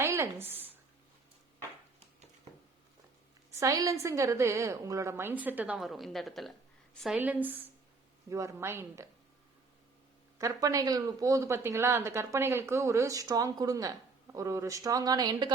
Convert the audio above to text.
Silence. சைலன்ஸுங்கிறது உங்களோட mind set தான் வரும் இந்த இடத்துல. Silence your mind. கற்பனைகள் போகுது பார்த்தீங்களா, அந்த கற்பனைகளுக்கு ஒரு ஸ்ட்ராங் கொடுங்க, ஒரு ஸ்ட்ராங்கான எண்டு.